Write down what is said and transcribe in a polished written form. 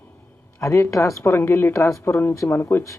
అదే ట్రాన్స్ఫారంకి వెళ్ళి ట్రాన్స్ఫారం నుంచి మనకు.